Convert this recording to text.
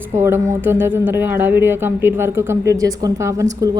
చేసుకోవడము, తొందర తొందరగా హడావిడిగా వర్క్ కంప్లీట్ చేసుకొని పాపని స్కూల్.